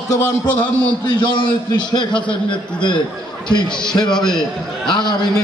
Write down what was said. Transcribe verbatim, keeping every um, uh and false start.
বর্তমান প্রধানমন্ত্রী জননেত্রী শেখ হাসিনার নেতৃত্বে ঠিক সেভাবে আগামী।